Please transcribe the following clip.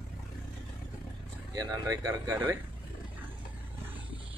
Sakyanan ray karga dire.